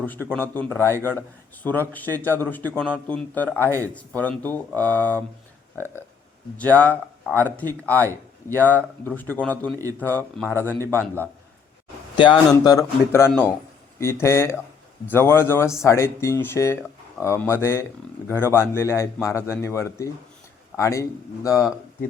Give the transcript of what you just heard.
दृष्टिकोनातून रायगड सुरक्षेच्या दृष्टिकोनातून तर आहेच, परंतु ज्या आर्थिक आय या दृष्टिकोनातून इथं महाराजांनी बांधला. त्यानंतर मित्रांनो, इथे जवळजवळ 350 मध्ये घरं बांधलेले आहेत महाराजांनी वरती आणि.